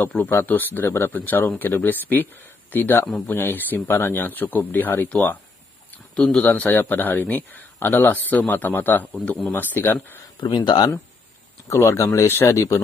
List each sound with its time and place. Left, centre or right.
0.2 s speech: left
6.1 s a man's voice: centre
6.5 s speech: left
9.2 s a man's voice: centre
9.5 s speech: left
10.4 s speech: left
11.7 s speech: left
12.3 s speech: left
12.5 s speech: left